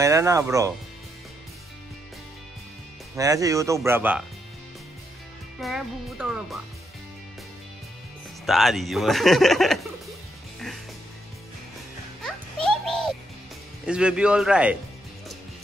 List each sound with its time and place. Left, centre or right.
0.0 s speech: centre
3.2 s speech: centre
5.6 s speech: centre
8.5 s speech: centre
12.2 s music: centre
13.8 s speech: centre